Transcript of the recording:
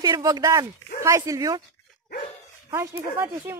Fir Bogdan. Hai, Silviu. Hai, știi să face și.